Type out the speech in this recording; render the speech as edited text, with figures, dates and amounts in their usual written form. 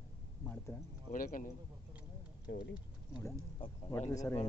ಮಾಡ್ತೀರಾ? ಹೊಡ್ಯಕಂಡು. ಹೊಡಿ. ಹೊಡ್ರಿ ಸರ್.